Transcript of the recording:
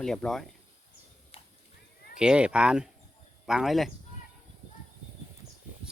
เรียบร้อย โอเค ผ่าน วางไว้เลย